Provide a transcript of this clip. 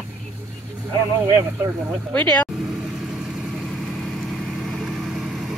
I don't know, we have a third one with us. We do.